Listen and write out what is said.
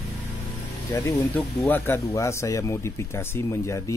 Jadi untuk 2K2 saya modifikasi menjadi